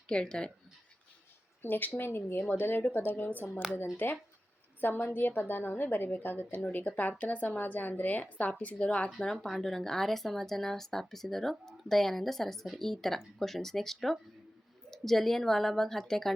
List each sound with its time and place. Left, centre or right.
0.1 s speech: centre
1.6 s a woman's voice: left
2.0 s a woman's voice: left
9.2 s speech: centre